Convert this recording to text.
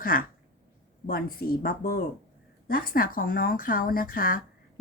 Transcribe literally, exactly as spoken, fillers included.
ค่ะ บอนสี Bubble ลักษณะของน้องเขานะคะ